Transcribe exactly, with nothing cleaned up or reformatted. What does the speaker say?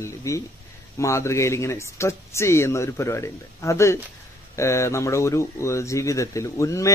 V മാതൃകയിൽ ഇങ്ങനെ stretch ചെയ്യുന്ന ഒരു പരിപാടിയുണ്ട്. അത് നമ്മുടെ ഒരു ജീവിതത്തിൽ ഉന്മേഷം.